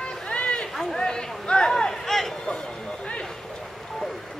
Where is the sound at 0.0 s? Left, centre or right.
Left.